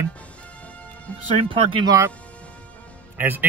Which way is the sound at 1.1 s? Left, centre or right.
Left.